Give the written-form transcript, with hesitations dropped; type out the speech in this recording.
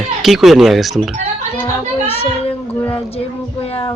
কি করে নিয়ে গেছে তোমরা? তারা কইছে যে ঘোরা যে কইয়া।